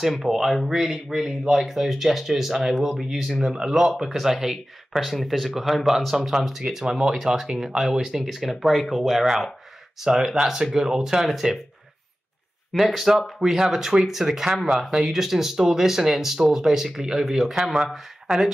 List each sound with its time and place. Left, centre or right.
0.2 s speech: centre
6.6 s speech: centre
10.0 s speech: centre
12.7 s speech: centre
14.5 s speech: centre